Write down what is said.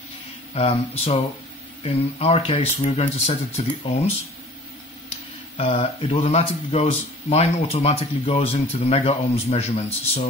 So in our case, we're going to set it to the ohms. It automatically goes, mine automatically goes into the megaohms measurements. So